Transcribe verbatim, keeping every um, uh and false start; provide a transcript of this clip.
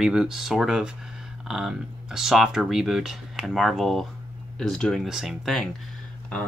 Reboot, sort of, um, a softer reboot, and Marvel is doing the same thing.